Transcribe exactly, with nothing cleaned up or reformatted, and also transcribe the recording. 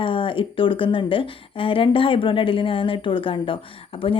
ഇട്ട് കൊടുക്കുന്നുണ്ട്. രണ്ട് ഹൈബ്രോന്റെ ഇടയിൽ ഞാൻ ഇട്ട് കൊടുക്കാം കേട്ടോ. അപ്പോൾ.